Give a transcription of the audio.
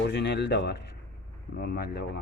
Orijinali de var. Normalde olan.